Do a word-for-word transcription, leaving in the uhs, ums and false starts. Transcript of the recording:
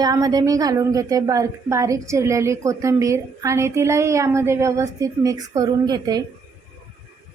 यामध्ये मी घालून घेते बारीक बारीक चिरलेली कोथिंबीर आणि तिलाही यामध्ये व्यवस्थित मिक्स करून घेते.